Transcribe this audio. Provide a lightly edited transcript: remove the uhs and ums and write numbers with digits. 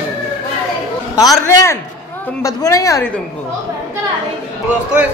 आर्यन, तुम बदबू नहीं आ रही तुमको? दोस्तों।